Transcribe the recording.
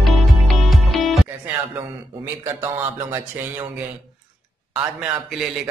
कैसे हैं आप लोग? उम्मीद करता हूं आप लोग अच्छे ही होंगे। आज मैं आपके लिए लेकर